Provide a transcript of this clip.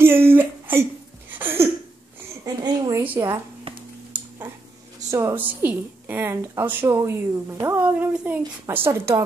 And anyways, yeah. So I'll see, and I'll show you my dog and everything. My started dog.